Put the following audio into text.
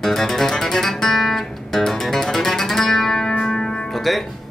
¿Ok?